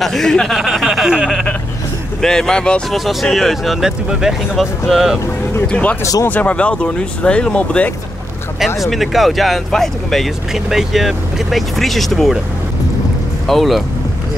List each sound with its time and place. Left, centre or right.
0.0 s speech: centre
0.6 s speech: centre
2.2 s speech: centre
2.9 s speech: centre
5.7 s speech: centre
8.5 s speech: centre
13.5 s speech: centre